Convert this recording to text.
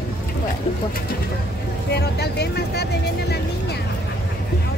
Bueno, pues. Pero tal vez más tarde viene la niña.